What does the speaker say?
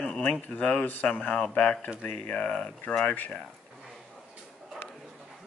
Linked those somehow back to the drive shaft.